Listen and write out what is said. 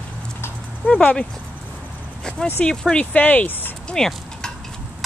Come here, Bobby. I want to see your pretty face. Come here.